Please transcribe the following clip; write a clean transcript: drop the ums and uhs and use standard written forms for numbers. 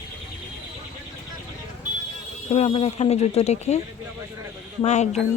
এবার আমরা এখানে জুতো রেখে মায়ের জন্য।